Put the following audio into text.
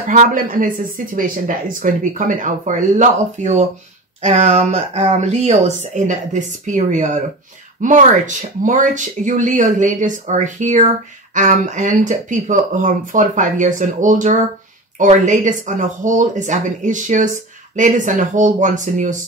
Problem, and it's a situation that is going to be coming out for a lot of you Leos in this period. March, you Leo ladies are here, and people 45 years and older, or ladies on a whole is having issues. Ladies on a whole wants a new